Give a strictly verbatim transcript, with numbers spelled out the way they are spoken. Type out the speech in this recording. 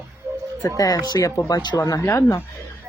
Це те, що я побачила наглядно.